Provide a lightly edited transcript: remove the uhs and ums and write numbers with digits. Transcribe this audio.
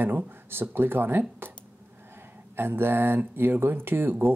So click on it, and then you're going to go